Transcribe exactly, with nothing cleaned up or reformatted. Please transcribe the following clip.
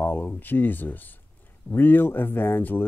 Follow Jesus. Real evangelists.